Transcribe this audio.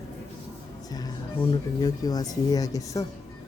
자, 오늘은 여기 와서 예약해서.